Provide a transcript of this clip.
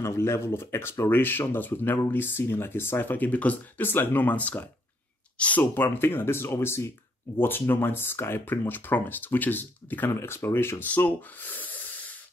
Of level of exploration that we've never really seen in like a sci-fi game, because this is like No Man's Sky. So, but I'm thinking that this is obviously what No Man's Sky pretty much promised, which is the kind of exploration. So